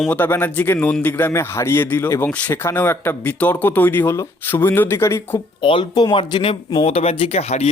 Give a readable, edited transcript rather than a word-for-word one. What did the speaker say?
মমতা ব্যানার্জিকে নন্দীগ্রামে হারিয়ে দিল এবং সেখানেও একটা বিতর্ক তৈরি হলো। শুভেন্দু অধিকারী খুব অল্প মার্জিনে মমতা ব্যানার্জিকে হারিয়ে।